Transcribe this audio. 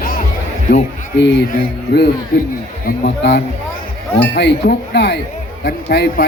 ยกที่หนึ่งเริ่มขึ้นกรรมการ บอกให้ชกได้กันชัยไฟ